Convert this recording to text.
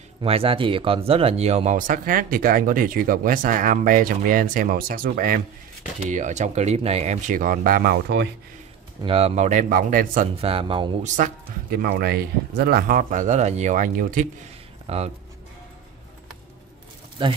Ngoài ra thì còn rất là nhiều màu sắc khác thì các anh có thể truy cập website ambe.vn xem màu sắc giúp em. Thì ở trong clip này em chỉ còn 3 màu thôi. Màu đen bóng, đen sần và màu ngũ sắc. Cái màu này rất là hot và rất là nhiều anh yêu thích. Đây.